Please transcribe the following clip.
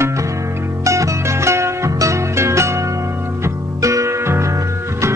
(no speech)